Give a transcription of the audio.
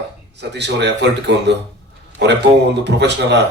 சதீஷ் ஒரு எஃபர்ட்டுக்கு வந்து அவர் எப்பவும் ಒಂದು ப்ரொஃபஷனலா.